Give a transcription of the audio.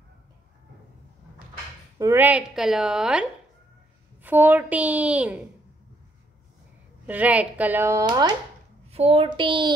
Red color 14. Red color 14.